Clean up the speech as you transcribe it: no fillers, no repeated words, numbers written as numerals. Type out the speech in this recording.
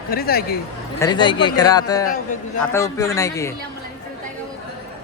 खरीच आहे की. खरीच आहे की, खरं आता आता उपयोग नाही की.